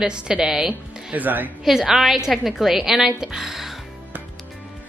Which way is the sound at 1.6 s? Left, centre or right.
Centre.